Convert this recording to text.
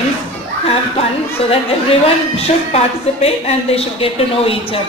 Have fun so that everyone should participate and they should get to know each other.